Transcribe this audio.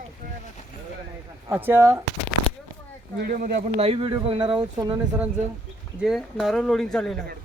आजच्या व्हिडिओमध्ये आपण लाईव्ह व्हिडिओ बघणार आहोत सोनवणे सरांचं जे नारळ लोडिंग चाललेलं आहे.